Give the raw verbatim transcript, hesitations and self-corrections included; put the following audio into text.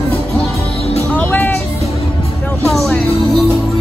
Always Phil Collins.